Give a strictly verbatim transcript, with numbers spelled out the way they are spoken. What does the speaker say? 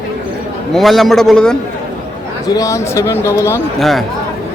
Mobile নাম্বারটা বলে দেন। Zero one seven double one. হ্যাঁ।